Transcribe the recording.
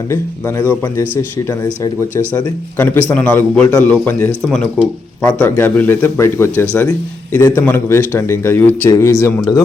అండి. దాన్ని ఏదో ఓపెన్ చేసి షీట్ అనేది సైడ్కి వచ్చేస్తుంది. కనిపిస్తున్న 4 బోల్టాలు ఓపెన్ చేస్తే మనకు పాత గ్యాబ్రిల్ అయితే బయటకు వచ్చేస్తుంది. ఇదైతే మనకు వేస్ట్ అండి, ఇంకా యూజ్ ఏమి ఉండదు.